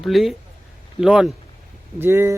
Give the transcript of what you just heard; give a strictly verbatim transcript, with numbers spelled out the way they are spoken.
आपली लोन जे.